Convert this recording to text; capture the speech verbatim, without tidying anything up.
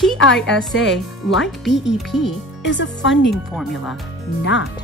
T I S A, like B E P, is a funding formula, not